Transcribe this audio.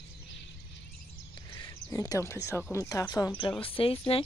Então, pessoal, como tava falando pra vocês, né?